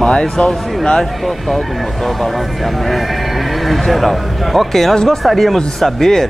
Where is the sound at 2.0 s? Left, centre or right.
Centre.